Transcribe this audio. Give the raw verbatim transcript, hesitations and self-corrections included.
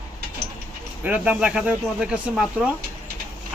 এটার দাম রাখা যাবে তোমাদের কাছে মাত্র।